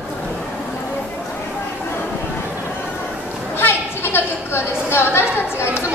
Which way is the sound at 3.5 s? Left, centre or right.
Left.